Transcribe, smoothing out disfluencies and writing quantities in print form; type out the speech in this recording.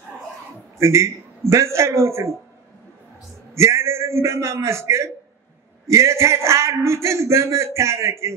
እንዲህ በጸሎት ነው። እግዚአብሔርን በማመስገን የተጣሉትን በመታረቅ።